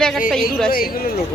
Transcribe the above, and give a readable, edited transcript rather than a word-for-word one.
এক একটা ইঁদুর আছে।